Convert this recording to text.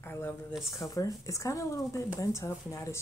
I love this cover. It's kind of a little bit bent up, not as